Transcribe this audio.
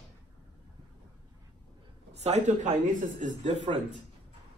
Cytokinesis is different.